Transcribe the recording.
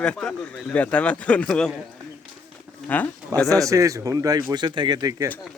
ব্যথা ব্যথা অনুভব। হ্যাঁ, বাসা শেষ, হুন্ডাই বসে থেকে থেকে।